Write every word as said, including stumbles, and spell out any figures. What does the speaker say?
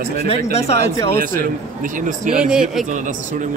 Schmecken besser, als sie aussehen. Nicht industrialisiert Nee, nee, wird, sondern dass es schon irgendwo